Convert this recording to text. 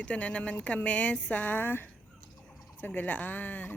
Ito na naman kami sa galaan.